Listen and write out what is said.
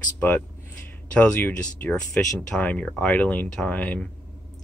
But tells you just your efficient time, your idling time.